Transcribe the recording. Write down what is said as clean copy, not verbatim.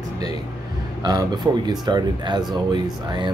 Today. Before we get started, as always, I am